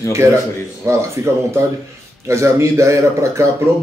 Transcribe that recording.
Que era, vai lá, fica à vontade. Mas a minha ideia era para cá, pro